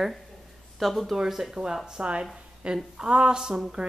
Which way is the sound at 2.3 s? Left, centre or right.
Right.